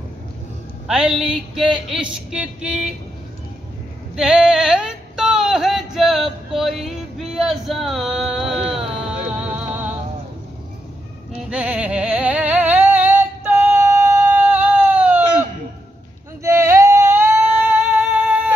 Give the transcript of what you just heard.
अली के इश्क की दे तो है जब कोई भी अज़ान दे तो दे।